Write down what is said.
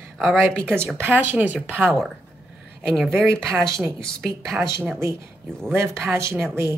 All right, because your passion is your power. And you're very passionate. You speak passionately. You live passionately.